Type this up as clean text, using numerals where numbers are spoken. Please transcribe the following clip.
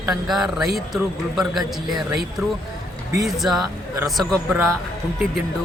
ರೈತರು, ಗುಲ್ಬರ್ಗ ಜಿಲ್ಲೆಯ ರೈತರು ಬೀಜ, ರಸಗೊಬ್ಬರ, ಕುಂಟಿ ದಿಂಡು.